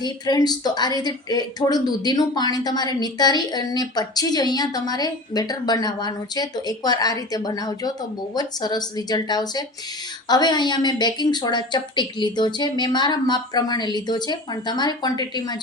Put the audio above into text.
Friends, તો આ રીતે થોડું દૂધીનું પાણી તમારે નિતારી અને પછી જ અહીંયા તમારે બેટર બનાવવાનું છે. તો એકવાર આ રીતે બનાવજો તો બહુ જ સરસ રિઝલ્ટ આવશે. હવે અહીંયા મેં બેકિંગ સોડા ચપટીક લીધો છે. મેં મારા માપ પ્રમાણે લીધો છે, પણ તમારી ક્વોન્ટિટીમાં.